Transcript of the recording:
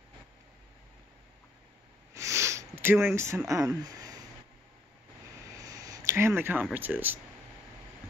Doing some family conferences.